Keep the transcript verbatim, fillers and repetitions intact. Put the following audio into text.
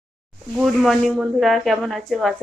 Good morning বন্ধুরা, কেমন আছো? আশা।